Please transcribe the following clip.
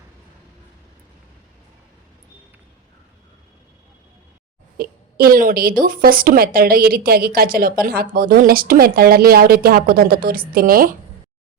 ಇಲ್ಲಿ ನೋಡಿ, ಇದು ಫಸ್ಟ್ ಮೆಥಡ್. ಈ ರೀತಿಯಾಗಿ ಕಾಜಲ್ ಓಪನ್ ಹಾಕ್ಬೋದು. ನೆಕ್ಸ್ಟ್ ಮೆಥಡಲ್ಲಿ ಯಾವ ರೀತಿ ಹಾಕೋದು ಅಂತ ತೋರಿಸ್ತೀನಿ.